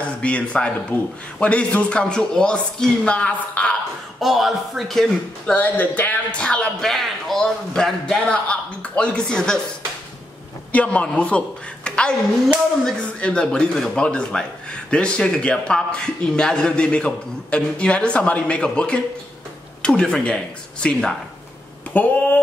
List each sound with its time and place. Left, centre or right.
0.0 s a man's voice: centre
4.2 s speech: centre
5.6 s speech: left
6.4 s a man's voice: centre
10.7 s a woman's voice: centre